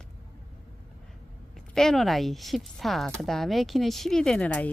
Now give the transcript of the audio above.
빼놓은 아이 14, 그 다음에 키는 10이 되는 아이.